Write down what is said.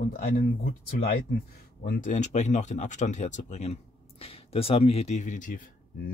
Und einen gut zu leiten und entsprechend auch den Abstand herzubringen. Das haben wir hier definitiv.